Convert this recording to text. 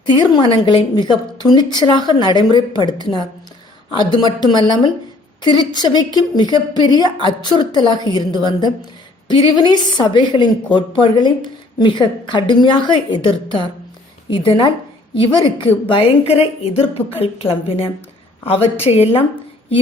தீர்மானங்களை மிக துணிச்சலாக நடைமுறைப்படுத்தினார். அது மட்டுமல்லாமல் திருச்சபைக்கு மிகப்பெரிய அச்சுறுத்தலாக இருந்து வந்த பிரிவினை சபைகளின் கோட்பாடுகளை மிக கடுமையாக எதிர்த்தார். இதனால் இவருக்கு பயங்கர எதிர்ப்புகள் கிளம்பின. அவற்றையெல்லாம்